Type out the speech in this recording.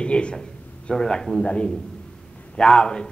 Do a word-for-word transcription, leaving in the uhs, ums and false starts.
Bellezas sobre la Kundalini, que abre.